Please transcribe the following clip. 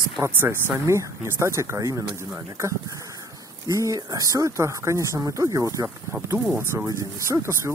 С процессами, не статика, а именно динамика. И все это в конечном итоге, вот я обдумывал целый день, и все это свело.